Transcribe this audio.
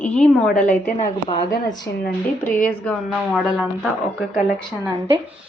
ఈ మోడల్ అయితే నాకు బాగా నచ్చిందండి. ప్రీవియస్గా ఉన్న మోడల్ అంతా ఒక కలెక్షన్ అంటే.